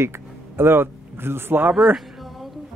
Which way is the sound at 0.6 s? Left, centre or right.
Right.